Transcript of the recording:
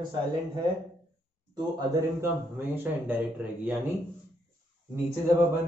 Silent है तो other income हमेशा इनडायरेक्ट रहेगी, यानी नीचे जब अपन।